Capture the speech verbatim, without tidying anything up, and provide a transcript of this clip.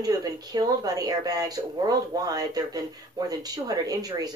To have been killed by the airbags worldwide. There have been more than two hundred injuries.